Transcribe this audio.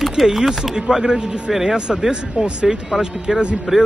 O que é isso e qual a grande diferença desse conceito para as pequenas empresas?